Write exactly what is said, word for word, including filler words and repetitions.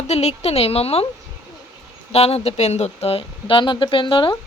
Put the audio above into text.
হাতে লিখতে নেই মাম্মাম, ডান হাতে পেন ধরতে হয়। ডান হাতে পেন ধরো।